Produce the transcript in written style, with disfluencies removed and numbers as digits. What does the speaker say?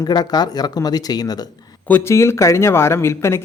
വൻകിടക്കാർ ഇറക്കുമതി ചെയ്യുന്നത്. കൊച്ചിയിൽ കഴിഞ്ഞ വാരം വിൽപ്പനയ്ക്ക്.